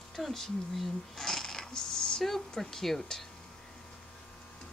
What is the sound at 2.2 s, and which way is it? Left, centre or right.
Speech, centre.